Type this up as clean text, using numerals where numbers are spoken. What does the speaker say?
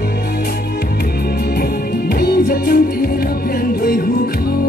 Mei zat chang the rapian dui hu khou.